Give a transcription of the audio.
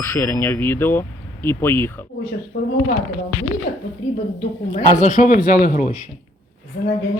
Поширення відео і поїхали. Щоб сформувати вам витяг, потрібен документ. А за що ви взяли гроші? За надання.